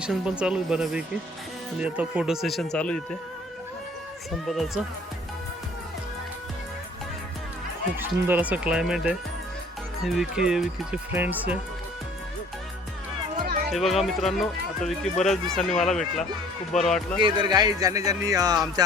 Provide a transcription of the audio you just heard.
Session पण चालू आहे बऱ्यापैकी आणि आता फोटो सेशन चालू आहे इथे संपदाचं. खूप सुंदर असं क्लायमेट आहे. हे विकी आहे, विकीचे फ्रेंड्स आहे. हे बघा मित्रांनो, आता विकी बऱ्याच दिवसांनी मला भेटला, खूप बरं वाटलं. तर गाईज, ज्यांनी ज्यांनी आमच्या.